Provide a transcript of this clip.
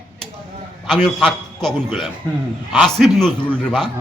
আমি ওর ফাঁক কখন করলাম? আসিফ নজরুল রে বা।